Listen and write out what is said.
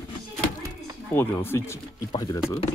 フォーゼのスイッチいっぱい入ってるやつ。